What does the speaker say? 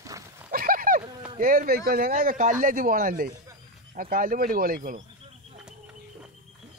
കേറി പോയിക്കോ. ഞങ്ങളൊക്കെ കല്ലേച്ച് പോണല്ലേ, ആ കല്ലുപടി കോളേക്കോളൂ.